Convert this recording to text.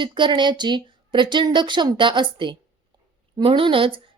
करण्याची प्रचंड क्षमता असते. म्हणूनच.